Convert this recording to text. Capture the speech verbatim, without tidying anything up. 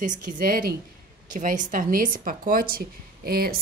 Quiserem, que vai estar nesse pacote, é,